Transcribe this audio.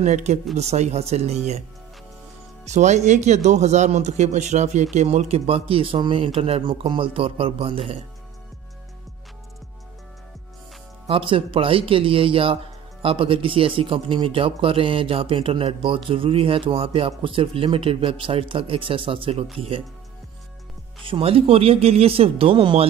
Internet की रसाई हासिल नहीं है। सिवाय 1 या 2 हज़ार मुंतखब अशराफिया के मुल्क के बाकी हिस्सों में इंटरनेट मुकम्मल तौर पर बंद है। आप सिर्फ पढ़ाई के लिए या आप अगर किसी ऐसी कंपनी में जॉब कर रहे हैं जहाँ पे इंटरनेट बहुत ज़रूरी है तो वहाँ पे आपको सिर्फ लिमिटेड वेबसाइट तक एक्सेस हासिल होती है। शुमाली कोरिया के लिए सिर्फ दो ममालिक।